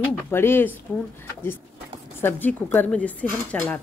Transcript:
हूँ बड़े स्पून जिस सब्जी कुकर में जिससे हम चलाते।